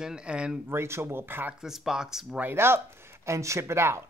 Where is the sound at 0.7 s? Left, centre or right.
Right.